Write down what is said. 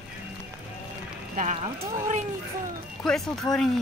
Да, отворени са. Кое са отворени?